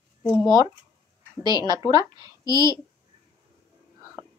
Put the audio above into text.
Humor de Natura y